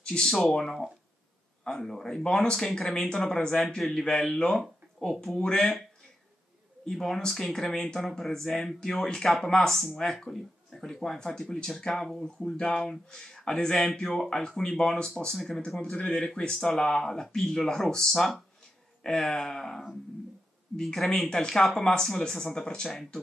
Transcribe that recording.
Ci sono allora i bonus che incrementano per esempio il livello, oppure i bonus che incrementano per esempio il cap massimo, eccoli, eccoli qua, infatti quelli cercavo, il cooldown, ad esempio alcuni bonus possono incrementare, come potete vedere questa la pillola rossa, vi incrementa il cap massimo del 60%.